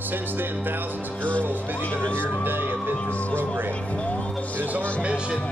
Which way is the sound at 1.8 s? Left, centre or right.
Left.